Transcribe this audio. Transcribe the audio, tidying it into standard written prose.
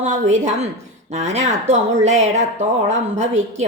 അവിധം നാനാത്വമുള്ളയിടത്തോളം ഭവിക്കും.